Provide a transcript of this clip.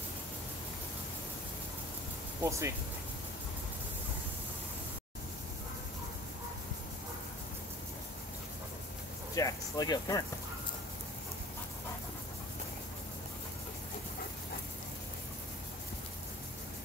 We'll see. Jax, let go. Come here.